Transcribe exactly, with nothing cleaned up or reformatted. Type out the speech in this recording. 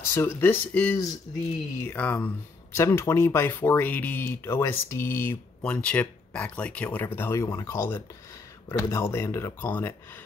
So this is the um, seven twenty by four eighty O S D one chip backlight kit, whatever the hell you want to call it, whatever the hell they ended up calling it.